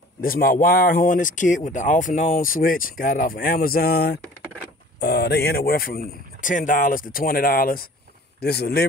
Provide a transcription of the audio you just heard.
This is my wire harness kit with the off and on switch. Got it off of Amazon. They anywhere from $10 to $20. This is a